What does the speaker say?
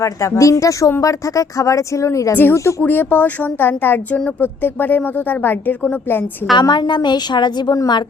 দিনটা সোমবার থাকায় খাবারে ছিল নিরামিষ। যেহেতু কুড়িয়ে পাওয়া সন্তান, তার জন্য প্রত্যেকবারের মতো তার বার্থডের কোনো প্ল্যান ছিল। আমার নামে সারা জীবন মার।